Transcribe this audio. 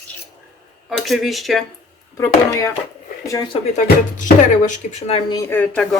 Oczywiście proponuję wziąć sobie także 4 łyżki przynajmniej tego.